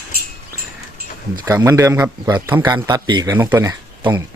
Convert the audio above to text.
ก็เหมือนเดิมครับก็ทำการตัดปีกแล้วนกตัวเนี้ยต้อง